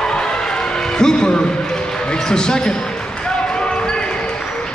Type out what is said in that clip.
Cooper makes the second.